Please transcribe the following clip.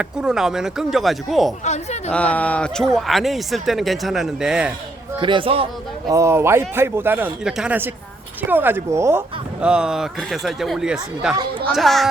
밖으로 나오면은 끊겨가지고 조 안에 있을 때는 괜찮았는데 그래서 와이파이보다는 이렇게 하나씩 찍어가지고 그렇게 해서 이제 올리겠습니다. 자.